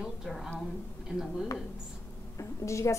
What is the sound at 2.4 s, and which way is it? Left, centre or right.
Speech, left.